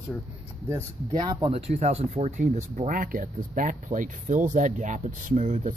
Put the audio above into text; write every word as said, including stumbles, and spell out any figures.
This gap on the two thousand fourteen, this bracket, this back plate fills that gap. It's smooth. It's